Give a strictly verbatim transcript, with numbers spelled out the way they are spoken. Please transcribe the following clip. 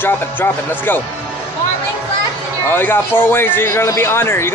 Drop it, drop it. Let's go. Four wings left. And you're Oh, you got four wings. You're gonna be honored. You